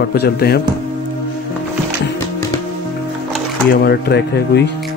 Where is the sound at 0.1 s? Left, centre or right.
Left.